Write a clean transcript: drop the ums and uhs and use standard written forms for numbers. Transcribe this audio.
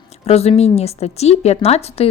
В розумінні статті 15.